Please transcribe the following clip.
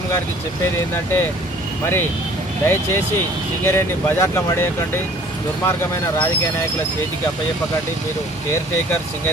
గారికి చెప్పేది ఏంటంటే, మరి దయచేసి సింగరేణి బజార్లో పడేయకండి, దుర్మార్గమైన రాజకీయ నాయకుల చేతికి అప్పచెప్పకండి. మీరు కేర్ టేకర్.